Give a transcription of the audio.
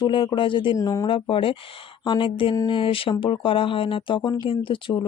চুলের গোড়ায় যদি নোংরা পড়ে, অনেক দিন শ্যাম্পু করা হয় না, তখন কিন্তু চুল।